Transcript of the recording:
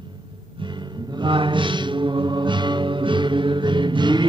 That I should really be.